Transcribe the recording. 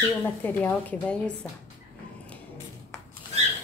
E o material que vai usar.